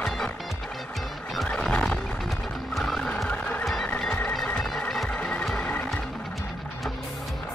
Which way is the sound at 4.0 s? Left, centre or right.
Centre.